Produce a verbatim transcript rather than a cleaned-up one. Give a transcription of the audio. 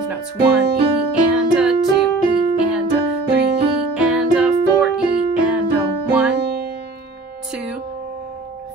Notes one E and a two E and a three E and a four E and a one, two,